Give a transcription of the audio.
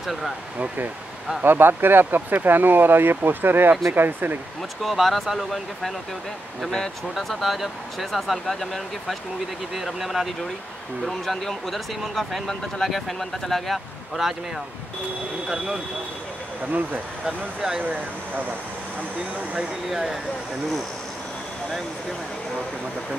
चल रहा है। ओके। हाँ। और बात करें, आप कब से फैन हो और ये पोस्टर है आपने का हिस्से लेके? मुझको 12 साल हो गए उनके फ़ैन होते होते। जब मैं छोटा सा था, जब 6-7 साल का, जब मैंने उनकी फर्स्ट मूवी देखी थी रब ने बना दी जोड़ी, फिर ओम शांति ओम, उधर से ही मैं उनका फ़ैन बनता चला गया, फ़ैन बनता चला गया और आज मैं यहाँ हूँ। कर्नूल। कर्नूल से? कर्नूल से आए हुए हैं। क्या बात है। हम 3 लोग भाई के लिए आए हैं। तेलुगु? नहीं, मुस्लिम है। ओके, मतलब।